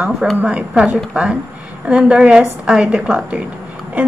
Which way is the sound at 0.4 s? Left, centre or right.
Centre.